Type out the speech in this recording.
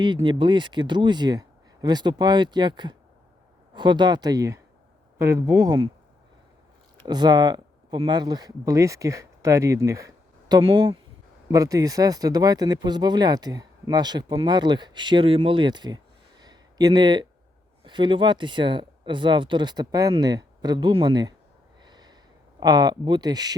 Рідні, близькі, друзі виступають як ходатаї перед Богом за померлих близьких та рідних. Тому, брати і сестри, давайте не позбавляти наших померлих щирої молитви і не хвилюватися за второстепенне, придумане, а бути щирим.